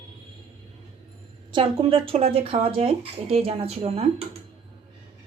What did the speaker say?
চাল কুমড়ার ছোলা যে খাওয়া যায় এটাই জানা ছিল না।